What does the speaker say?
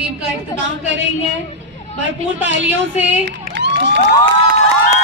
का इफ्तिताह कर रही हैं भरपूर तालियों से।